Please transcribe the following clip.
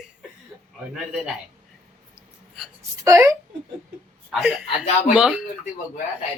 होणार तर नाही. होय? आता आपण मग? वरती बघूया.